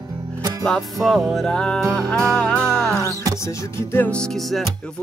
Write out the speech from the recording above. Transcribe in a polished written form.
Lá fora. Seja o que Deus quiser, eu vou.